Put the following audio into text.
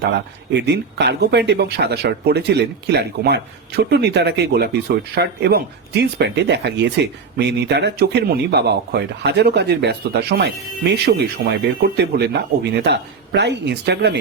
তারা। এদিন cargo pant এবং সাদা শার্ট পরেছিলেন খিলাড়ি কুমার। ছোট্ট নিতারাকে গোলাপি সোয়েট শার্ট এবং জিন্স প্যান্টে দেখা গিয়েছে। মেয়ে নিতারা চোখের মণি বাবা অক্ষয়ের। হাজারো কাজের ব্যস্ততার সময় মেয়ের সঙ্গে সময় বের করতে ভোলেন না অভিনেতা। প্রায় ইনস্টাগ্রামে।